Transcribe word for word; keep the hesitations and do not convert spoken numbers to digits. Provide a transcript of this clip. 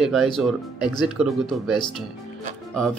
है गाइस, और एग्जिट करोगे तो वेस्ट है।